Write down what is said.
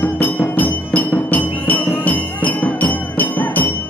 (no speech)